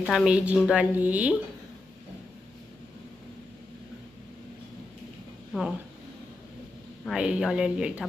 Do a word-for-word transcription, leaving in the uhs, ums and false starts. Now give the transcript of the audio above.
Tá medindo ali. Ó. Aí, olha ali, ele tá